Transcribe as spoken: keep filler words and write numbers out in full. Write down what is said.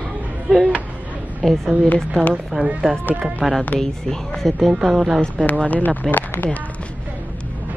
Esa hubiera estado fantástica para Daisy. setenta dólares, pero vale la pena. Vean.